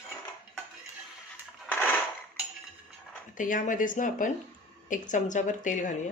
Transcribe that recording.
आता यामध्येच ना आपण एक चमचाभर तेल घालूया.